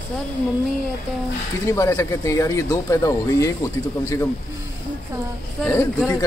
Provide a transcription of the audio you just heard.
Sir mummy कहते हैं। कितनी बार ऐसा कहते हैं यार ये दो पैदा हो गई, एक होती तो कम से कम। हाँ, सर दुखी।